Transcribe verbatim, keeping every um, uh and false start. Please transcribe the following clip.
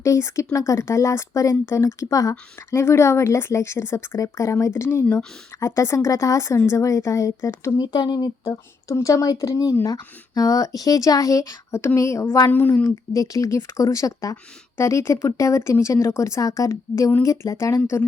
कुठेही स्किप न करता लास्टपर्यंत नक्की पहा आणि व्हिडिओ आवडल्यास like, share, subscribe करा. मैत्रिणींनो, आता संक्रांत हा सण जवळ येत आहे, तर तुम्ही त्यानिमित्त तुमच्या मैत्रिणींना हे जे आहे तुम्ही वाण म्हणून देखील गिफ्ट करू शकता. तर इथे पुट्ट्यावरती मी चंद्रकोरचा आकार देऊन घेतला. त्यानंतर.